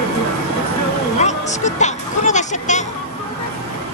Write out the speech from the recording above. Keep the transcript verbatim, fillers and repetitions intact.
はい、しくった。黒出しちゃった。